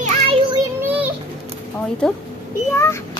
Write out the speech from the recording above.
Ayu ini. Oh, itu? Iya.